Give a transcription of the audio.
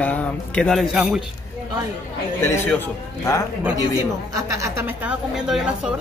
¿Qué tal el sándwich? Ay, delicioso. ¿Ah? Divino. Hasta me estaba comiendo yo las sobras.